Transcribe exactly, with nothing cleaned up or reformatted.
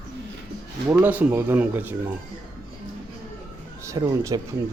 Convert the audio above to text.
몰라서 못 오는 거지 뭐. 새로운 제품.